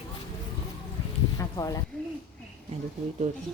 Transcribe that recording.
อ่ะพอแล้ว อ่ะดูดู